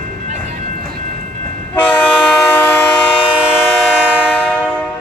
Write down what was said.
My dad doesn't like.